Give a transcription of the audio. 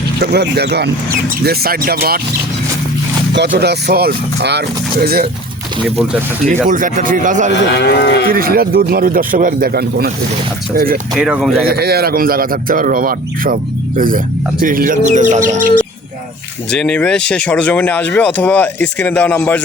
দেখান যে সাইডটা বাট কতটা সল্ট, আর এই যে নিপুল চারটা ঠিক আছে। নিপুল চারটা ঠিক আছে। আর এই যে 30 লিটার দুধ মারবি দর্শক এক দেখান কোনো থেকে। আচ্ছা, এই যে এইরকম জায়গা। এই যে এরকম জায়গা থাকতে পারে, রবার্ট সব, এই যে 30 লিটার দুধের জায়গা। যে নেবে সে সরজমিনে আসবে অথবা স্ক্রিনে দেওয়া নাম্বার।